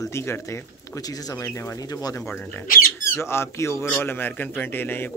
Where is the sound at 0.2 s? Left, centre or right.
Left.